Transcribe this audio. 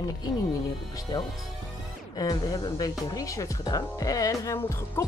Een Inimini heb ik besteld. En we hebben een beetje research gedaan. En hij moet gekoppeld.